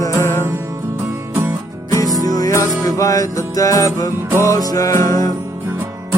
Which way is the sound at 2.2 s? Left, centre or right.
Left.